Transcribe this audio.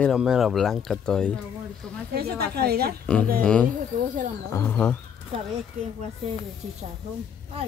Mira, mera blanca todavía. Esa está calidad. Donde dijo que vos eras moreno. Ajá. ¿Sabés quién fue a hacer el chicharrón? Ay.